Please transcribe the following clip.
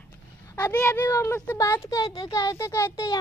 अभी अभी वो मुझसे बात करते करते करते।